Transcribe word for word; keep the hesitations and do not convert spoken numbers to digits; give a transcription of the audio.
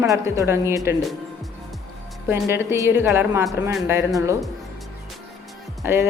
വളർത്തി തുടങ്ങിയിട്ടുണ്ട്. അപ്പോൾ എന്റെ അടുത്ത് ഈ ഒരു കളർ മാത്രമേ ഉണ്ടായിരുന്നുള്ളൂ. അതായത്.